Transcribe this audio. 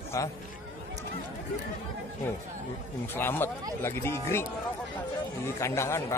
Hah? Oh, Gunung Slamet lagi di Igri. Di Kandangan.